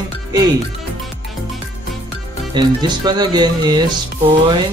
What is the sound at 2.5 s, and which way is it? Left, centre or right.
Speech, centre.